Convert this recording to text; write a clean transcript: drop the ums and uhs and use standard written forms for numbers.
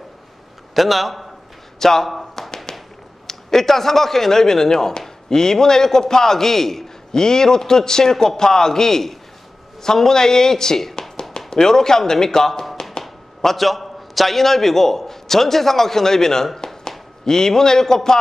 됐나요? 자, 일단 삼각형의 넓이는요. 2분의 1 곱하기 2 루트 7 곱하기 3분의 2h 요렇게 하면 됩니까? 맞죠? 자, 이 넓이고 전체 삼각형 넓이는 2분의 1 곱하기.